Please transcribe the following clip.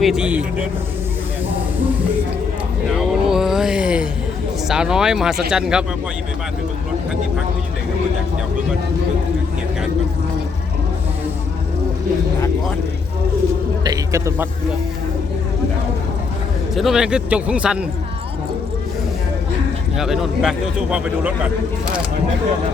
เวที โอ้ย สาวน้อยมหัศจรรย์ครับ พ่ออีไปบ้านไปเบิ่งรถคันที่พังอยู่ยังไงครับอยากเบิ่งก่อนเบิ่งเหตุการณ์ก่อน ลาก่อน ไอ้กระตุบัด เสียนุ่มเองคือจงถุงสัน นี่ครับไอ้นุ่น ไปสู้ๆพ่อไปดูรถก่อน